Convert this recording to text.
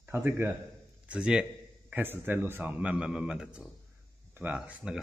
它这个直接开始在路上慢慢慢慢的走，对吧？那个。